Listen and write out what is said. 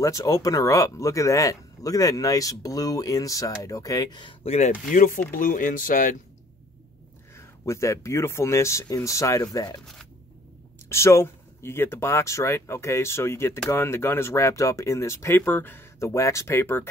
Let's open her up. Look at that. Look at that nice blue inside, okay? Look at that beautiful blue inside with that beautifulness inside of that. So you get the box, right? Okay, so you get the gun. The gun is wrapped up in this paper, the wax paper.